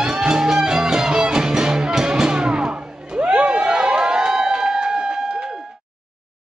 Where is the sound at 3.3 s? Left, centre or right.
Right.